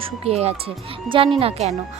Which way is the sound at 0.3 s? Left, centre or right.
Right.